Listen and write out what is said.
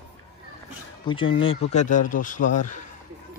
Bugünlük bu qədər dostlar.